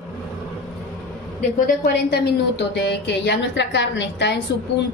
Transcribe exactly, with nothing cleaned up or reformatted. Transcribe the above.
Después de cuarenta minutos de que ya nuestra carne está en su punto.